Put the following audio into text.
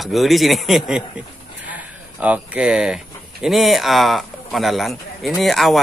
Geulis ini. Oke. Ini Mandalan, ini awal.